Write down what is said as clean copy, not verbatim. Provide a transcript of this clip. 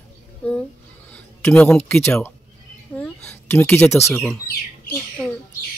তুমি এখন কি চাও? তুমি কি চাইতেছো এখন?